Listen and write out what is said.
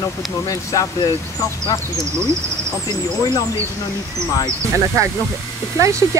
Op het moment staat het gras prachtig in bloei, want in die ooilanden is het nog niet gemaaid. En dan ga ik nog een klein stukje